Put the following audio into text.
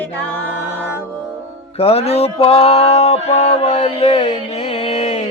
కను పాపవలెనే.